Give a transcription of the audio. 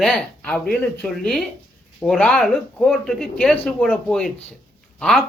அப்படின்னு சொல்லி ஒரு ஆள் கோர்ட்டுக்கு கேஸு போட போயிடுச்சு.